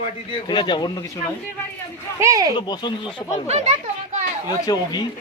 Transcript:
ঠিক আছে, অন্য কিছু নয়, শুধু বসন্ত উৎসব পালন করা। এই হচ্ছে অভি।